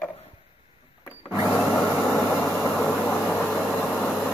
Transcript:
(no speech)